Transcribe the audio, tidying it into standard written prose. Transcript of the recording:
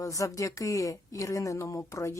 Завдяки Ірининому проєкту.